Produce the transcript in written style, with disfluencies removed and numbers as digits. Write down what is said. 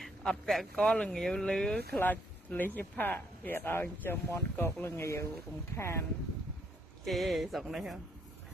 អត់ពាក់កល្ងាវលឺខ្លាចលិះជាផាក់គេអត់ឲ្យចិញ្ចឹមមាន់កកល្ងាវរំខានគេស្រុកនេះ។